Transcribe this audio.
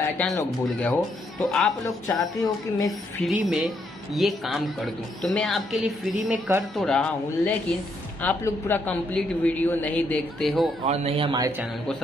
Pattern lock भूल गए हो, तो आप लोग चाहते हो कि मैं फ्री में ये काम कर दूं, तो मैं आपके लिए फ्री में कर तो रहा हूं, लेकिन आप लोग पूरा कंप्लीट वीडियो नहीं देखते हो और नहीं हमारे चैनल को।